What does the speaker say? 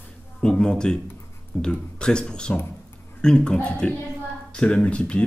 Augmenter de 13% une quantité, c'est la multiplier.